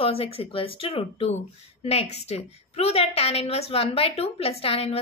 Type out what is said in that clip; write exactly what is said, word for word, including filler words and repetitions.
Cos x equals to root two. Next, prove that tan inverse one by two plus tan inverse.